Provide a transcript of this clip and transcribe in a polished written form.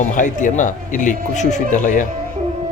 ಮಾಹಿತಿಯನ್ನು ಇಲ್ಲಿ ಕೃಷಿ ವಿಶ್ವವಿದ್ಯಾಲಯ.